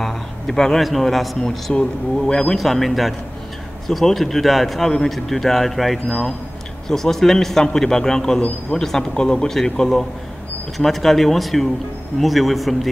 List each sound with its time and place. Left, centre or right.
0.0 s a sound: centre
0.8 s speech: centre
1.4 s a man's voice: centre
2.5 s a man's voice: centre